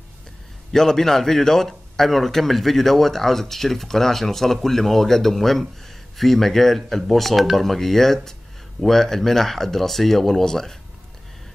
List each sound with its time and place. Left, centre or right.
0.7 s speech: centre